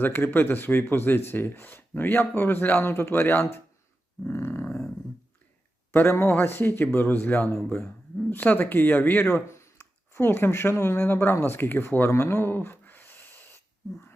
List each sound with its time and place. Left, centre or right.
0.0 s speech: left
4.3 s dog: left
5.9 s speech: left
12.1 s a sound: left